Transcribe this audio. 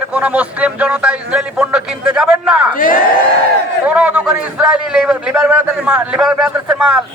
কোন মুসলিম জনতা ইসরায়েলি পণ্য কিনতে যাবেন না। কোন দোকানে ইসরায়েলি লিভার ব্রাদার্সের মাল।